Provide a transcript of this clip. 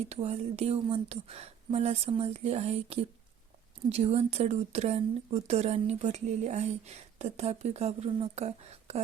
व्हाल. देव म्हणतो, मला समजले आहे की जीवन चढउतारांनी भरलेले आहे. तथापि घाबरू नका.